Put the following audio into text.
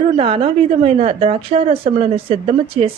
నానా విధమైన ద్రాక్షారసములను సిద్ధము చేసి.